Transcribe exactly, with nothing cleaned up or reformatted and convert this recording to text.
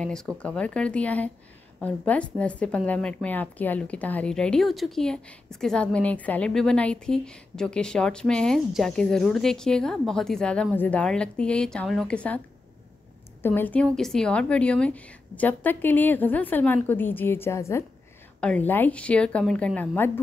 मैंने इसको कवर कर दिया है और बस दस से पंद्रह मिनट में आपकी आलू की तहारी रेडी हो चुकी है। इसके साथ मैंने एक सैलेड भी बनाई थी जो कि शॉर्ट्स में है, जाके ज़रूर देखिएगा, बहुत ही ज़्यादा मज़ेदार लगती है ये चावलों के साथ। तो मिलती हूँ किसी और वीडियो में, जब तक के लिए गज़ल सलमान को दीजिए इजाज़त और like share comment करना मत भूलिए।